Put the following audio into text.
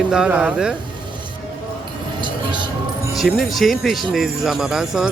Daha verdi. Şimdi şeyin peşindeyiz biz ama ben sana.